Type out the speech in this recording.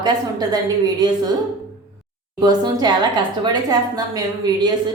అవకాశం ఉంటుందండి వీడియోస్ కోసం చాలా కష్టపడి చేస్తున్నాం మేము వీడియోస్.